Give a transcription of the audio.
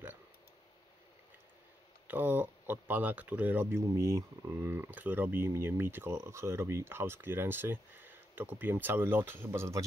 To od pana, który robił mi, który robi nie mi, tylko który robi house clearance'y, to kupiłem cały lot chyba za